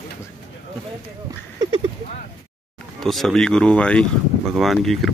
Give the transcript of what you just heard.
तो सभी गुरु भाई भगवान की कृपा।